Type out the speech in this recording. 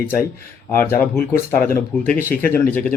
চাই। আর যারা ভুল করছে তারা যেন ভুল থেকে শিখে যেন নিজেকে যেন।